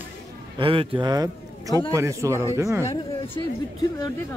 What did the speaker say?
Evet ya. Çok para istiyorlar ama, değil mi? Yarı, şey, bütün ördek.